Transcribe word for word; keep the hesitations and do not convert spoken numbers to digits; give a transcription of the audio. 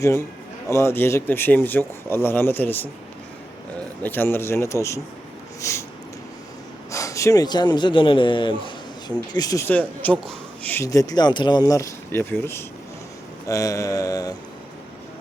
Üzgünüm ama diyecek de bir şeyimiz yok. Allah rahmet eylesin. E, mekanları cennet olsun. Şimdi kendimize dönelim. Şimdi üst üste çok şiddetli antrenmanlar yapıyoruz. Ee,